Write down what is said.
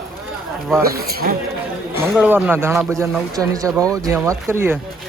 વાર મંગળવારના ધાણા બજારના ઊંચા નીચા ભાવો. જ્યાં વાત કરીએ.